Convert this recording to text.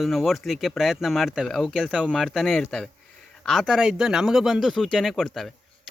ಓಡಿಸ್ಲಿಕ್ಕೆ ಪ್ರಯತ್ನ ಮಾಡ್ತವೆ. ಅವು ಕೆಲಸ ಅವು ಮಾಡ್ತಾನೇ ಇರ್ತವೆ. ಆ ಥರ ಇದ್ದು ನಮಗೆ ಬಂದು ಸೂಚನೆ ಕೊಡ್ತವೆ.